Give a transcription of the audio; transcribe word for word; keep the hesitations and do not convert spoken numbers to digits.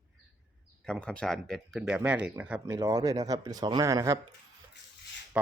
ทำความสะอาดเป็นเป็นแบบแม่เหล็กนะครับ มีล้อด้วยนะครับ เป็นสองหน้านะครับ